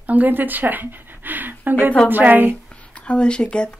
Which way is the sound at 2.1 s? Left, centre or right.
Right.